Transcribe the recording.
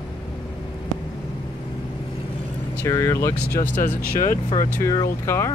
Interior looks just as it should for a 2-year-old car.